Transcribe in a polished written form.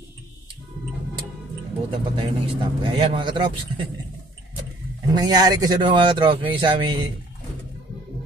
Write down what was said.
Abutan pa tayo ng stop. Kaya ayan mga katrops. Ang nangyari kasi doon mga katrops, may isa may